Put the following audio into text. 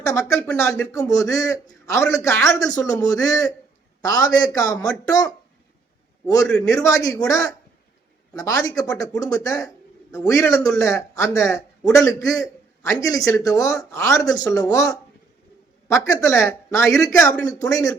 மக்கள் பின்னால் நிற்கும் போது, அவர்களுக்கு ஆறுதல் சொல்லும் போது தவெக மட்டும் ஒரு நிர்வாகி கூட அந்த பாதிக்கப்பட்ட குடும்பத்தை, இந்த உயிரிழந்துள்ள அந்த உடலுக்கு அஞ்சலி செலுத்தவோ ஆறுதல் சொல்லவோ பக்கத்தில் நான் இருக்கேன் அப்படின்னு துணை நிற்க.